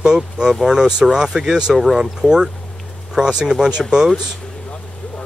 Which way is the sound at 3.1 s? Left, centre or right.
Right.